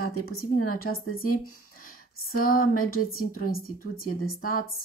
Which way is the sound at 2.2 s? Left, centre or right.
Left.